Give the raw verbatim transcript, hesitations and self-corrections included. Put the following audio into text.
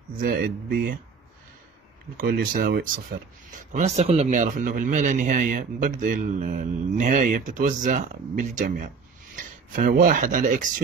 زائد b الكل يساوي صفر. طبعا هسه كلنا بنعرف انه بالما لا نهاية بقدر النهاية بتتوزع بالجمع، فواحد على x.